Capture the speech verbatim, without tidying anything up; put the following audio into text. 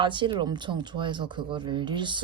나시를 엄청 좋아해서 그거를 릴스.